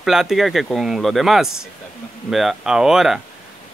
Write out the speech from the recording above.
Plática que con los demás. Exacto. Vea, ahora,